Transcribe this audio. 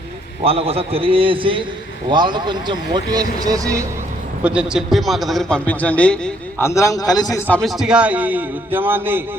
వాళ్ళ కోసం తెలియజేసి వాళ్ళను కొంచెం మోటివేషన్ చేసి కొంచెం చెప్పి మాకు దగ్గర పంపించండి. అందరం కలిసి సమిష్టిగా ఈ ఉద్యమాన్ని.